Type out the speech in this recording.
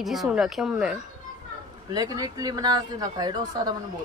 जी सुन रखे हमने। लेकिन इडली मना ना खाई, डोसा तो मैंने बहुत।